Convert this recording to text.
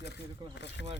আপনি এরকম হাঁটার সময়।